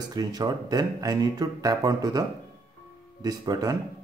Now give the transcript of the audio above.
Screenshot. Then I need to tap onto this button.